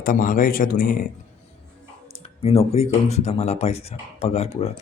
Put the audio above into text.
आता महागाईच्या दुनियेत मी नोकरी करूनसुद्धा मला पैसा पगार पुरत.